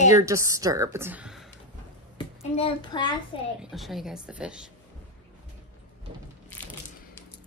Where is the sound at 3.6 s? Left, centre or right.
Centre.